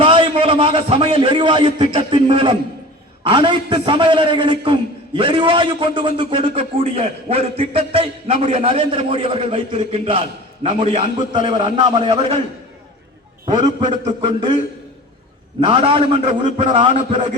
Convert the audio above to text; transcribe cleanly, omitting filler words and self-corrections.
குழாய் மூலமாக சமையல் எரிவாயு திட்டத்தின் மூலம் அனைத்து சமையலறைகளுக்கும் எரிவாயு கொண்டு வந்து கொடுக்கக்கூடிய ஒரு திட்டத்தை நம்முடைய நரேந்திர மோடி அவர்கள் வைத்திருக்கின்றார். நம்முடைய அன்பு தலைவர் அண்ணாமலை அவர்கள் பொறுப்பெடுத்துக் கொண்டு நாடாளுமன்ற உறுப்பினர் ஆன பிறகு.